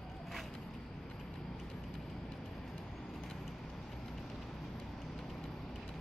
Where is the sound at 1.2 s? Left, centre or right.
Centre.